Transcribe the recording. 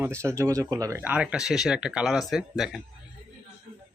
আমাদের সাথে যোগাযোগ করলে হবে। আর একটা শেষের একটা কালার আছে, দেখেন।